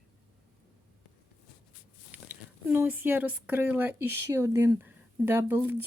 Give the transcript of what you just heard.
Ну, ось я розкрила іще один Double.